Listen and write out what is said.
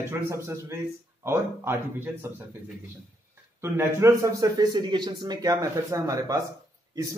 Natural subsurface और artificial subsurface irrigation. तो natural subsurface irrigation में क्या मेथड्स है हमारे पास? इसमें।